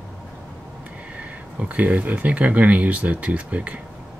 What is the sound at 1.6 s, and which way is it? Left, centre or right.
Speech, right.